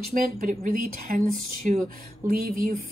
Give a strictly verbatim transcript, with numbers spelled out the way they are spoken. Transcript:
But it really tends to leave you